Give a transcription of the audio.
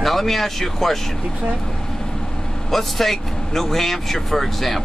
Now let me ask you a question. Exactly. Let's take New Hampshire, for example.